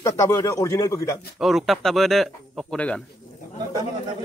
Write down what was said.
Ruktak tabé dé original pé gídak. Oh, Ruktak tabé dé okko dé gan?